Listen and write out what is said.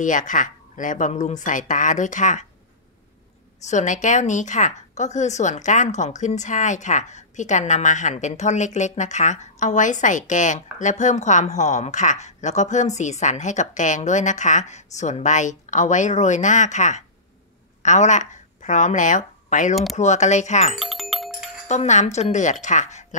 ลียค่ะ และบำรุงสายตาด้วยค่ะ ส่วนในแก้วนี้ค่ะ ก็คือส่วนก้านของขึ้นช่ายค่ะ พี่กันนำมาหั่นเป็นท่อนเล็กๆนะคะ เอาไว้ใส่แกงและเพิ่มความหอมค่ะ แล้วก็เพิ่มสีสันให้กับแกงด้วยนะคะ ส่วนใบเอาไว้โรยหน้าค่ะ เอาละพร้อมแล้วไปลงครัวกันเลยค่ะ ต้มน้ำจนเดือดค่ะ